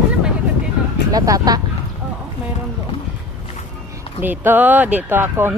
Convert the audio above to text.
Latata. Oo, mayroon doon. Dito ako.